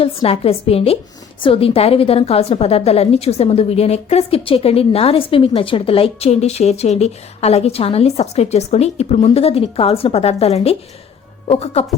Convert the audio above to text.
Snack recipe అండి. So దీని తయారీ విధానం, కావాల్సిన పదార్థాలన్నీ చూసే ముందు వీడియోని ఎక్కడ స్కిప్ చేయకండి. నా రెసిపీ మీకు నచ్చినట్లయితే లైక్ చేయండి, షేర్ చేయండి, అలాగే ఛానల్ని సబ్స్క్రైబ్ చేసుకోండి. ఇప్పుడు ముందుగా దీనికి కావాల్సిన పదార్థాలండి. ఒక కప్పు